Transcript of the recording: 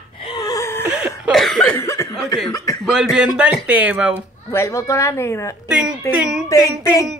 Ok, volviendo al tema. Vuelvo con la nena. Ting, ting, ting, ting.